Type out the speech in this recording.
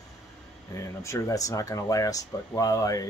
And I'm sure that's not going to last, but while I